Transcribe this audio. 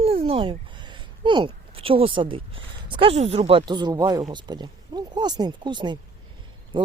Не знаю. Ну, в чого садить. Скажуть зрубати, то зрубаю, господи. Ну, класний, вкусний.